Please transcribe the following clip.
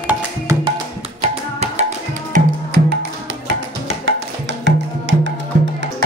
(no speech)